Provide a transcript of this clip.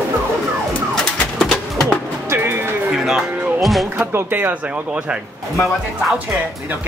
見唔見到啊？我冇 cut 過機啊，成個過程。唔係話隻爪斜你就。